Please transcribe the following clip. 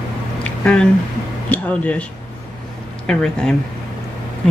And the whole dish, everything.